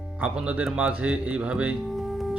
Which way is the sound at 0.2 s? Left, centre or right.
Centre.